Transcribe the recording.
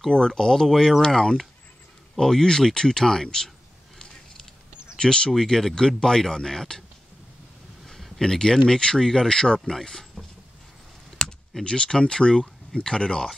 Score it all the way around, oh, usually 2 times, just so we get a good bite on that. And again, make sure you got a sharp knife. And just come through and cut it off.